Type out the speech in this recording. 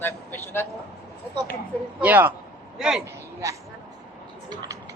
Tayo professional. Ito, 15 rin to. Yeah. Yay!